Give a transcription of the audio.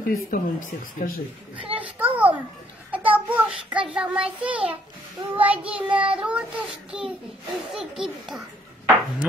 Христовым всех скажи. Христовым это Бог сказал Моисея, выводи народушки из Египта.